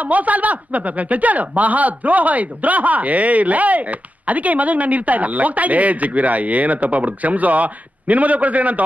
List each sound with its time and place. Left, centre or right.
0.0 s speech: right